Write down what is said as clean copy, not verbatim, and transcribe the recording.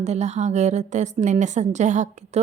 ಅದೆಲ್ಲ ಹಾಗೆ ಇರುತ್ತೆ. ನಿನ್ನೆ ಸಂಜೆ ಹಾಕಿದ್ದು.